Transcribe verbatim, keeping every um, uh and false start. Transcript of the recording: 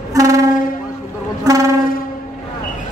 Sundarban.